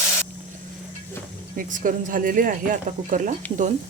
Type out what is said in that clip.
Mix करून झालेले आहे. आता कुकरला 2.